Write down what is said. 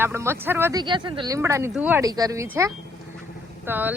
આપણે મચ્છર વધી ગયા છે ને, તો લીમડાની ધુવાડી કરવી છે. તો.